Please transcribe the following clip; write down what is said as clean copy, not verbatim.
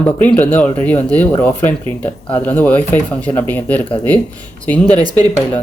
நம்ம பிரிண்ட் வந்து ஆல்ரெடி வந்து ஒரு ஆஃப்லைன் பிரிண்டர், அதில் வந்து ஒய்ஃபை ஃபங்க்ஷன் அப்படிங்கிறது இருக்காது. ஸோ இந்த ரெஸ்பெரி பையில்.